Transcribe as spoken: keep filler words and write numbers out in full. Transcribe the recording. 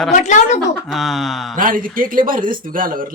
बोट लावू नको. हा. नाही, ते केक लय भारी दिसतो गालावर.